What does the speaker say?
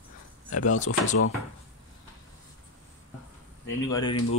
That belt's off as well. Then you got to remove.